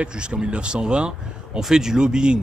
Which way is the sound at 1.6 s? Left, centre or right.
Centre.